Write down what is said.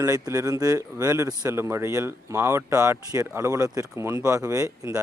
நிலையத்திலிருந்து வேலூர் செல்லும் வழியில் மாவட்ட ஆட்சியர் அலுவலகத்திற்கு முன்பாகவே இந்த